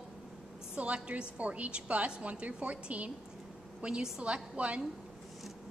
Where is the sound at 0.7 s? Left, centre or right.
Right.